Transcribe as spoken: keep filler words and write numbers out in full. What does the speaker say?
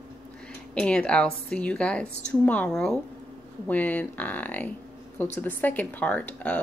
And I'll see you guys tomorrow when I go to the second part of.